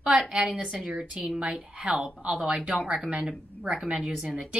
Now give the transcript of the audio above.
But adding this into your routine might help, although I don't recommend using the